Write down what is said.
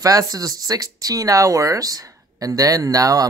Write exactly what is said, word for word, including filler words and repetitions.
Fasted sixteen hours, and then now I'm